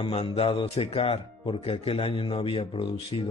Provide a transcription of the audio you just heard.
mandado secar, porque aquel año no había producido.